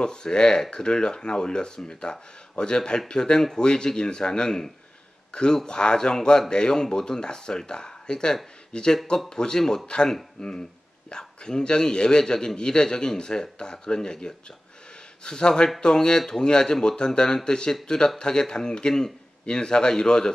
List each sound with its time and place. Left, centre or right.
0.0 s a man's voice: centre